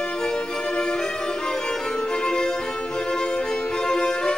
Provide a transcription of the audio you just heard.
(no speech)